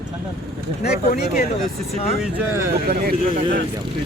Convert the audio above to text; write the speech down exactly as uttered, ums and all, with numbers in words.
नाही, कोणी केलं? सीसीटीव्हीचे.